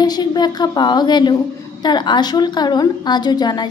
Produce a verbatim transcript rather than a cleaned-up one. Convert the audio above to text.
ঐতিহাসিক ব্যাখ্যা পাওয়া গেলেও তার আসল কারণ আজও জানা।